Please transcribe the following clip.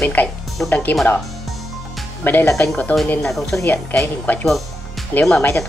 Bên cạnh nút đăng ký màu đỏ. Bởi đây là kênh của tôi nên là không xuất hiện cái hình quả chuông. Nếu mà máy điện